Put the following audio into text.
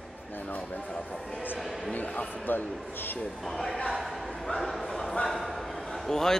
42 43 سنة، هني أفضل shape. وهاي.